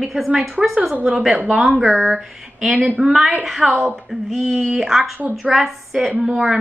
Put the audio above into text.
Because my torso is a little bit longer and it might help the actual dress sit more on